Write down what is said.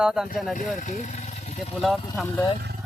आहोत आमच्या नदीवरती, इथे पुलावरती थांबलोय.